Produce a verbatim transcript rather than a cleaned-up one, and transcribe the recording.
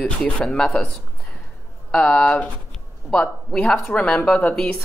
Different methods. Uh, but we have to remember that these